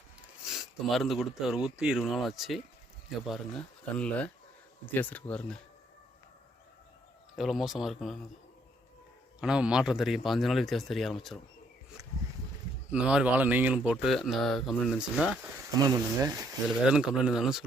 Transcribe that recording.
இப்போ மருந்து கொடுத்து அவர் ஊற்றி 20 நாள் ஆச்சு. இங்கே பாருங்கள், கண்ணில் வித்தியாசம் இருக்குது பாருங்கள், எவ்வளோ மோசமாக இருக்குன்னு. ஆனால் மாற்றம் தெரியும், 5 நாள் வித்தியாசம் தெரிய ஆரம்பிச்சிடும். இந்த மாதிரி வாழை நீங்களும் போட்டு அந்த கம்ப்ளைண்ட் இருந்துச்சுன்னா கமெண்ட் பண்ணுங்கள். இதில் வேறு எதுவும் கம்ப்ளைண்ட் இருந்தாலும்.